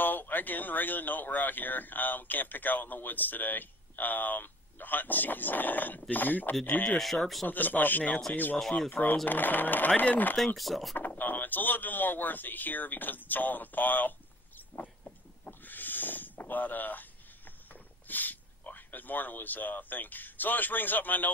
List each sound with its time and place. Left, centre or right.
0.0 s speech: left
10.3 s speech: centre
11.0 s speech: left
14.8 s a sound: left
18.0 s speech: left